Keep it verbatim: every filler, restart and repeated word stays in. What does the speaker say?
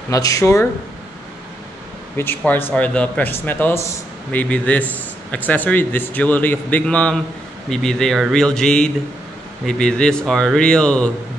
Not sure which parts are the precious metals. Maybe this accessory, this jewelry of Big Mom. Maybe they are real jade. Maybe these are real.